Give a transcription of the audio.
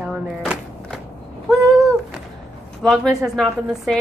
Calendar. Woo! Vlogmas has not been the same.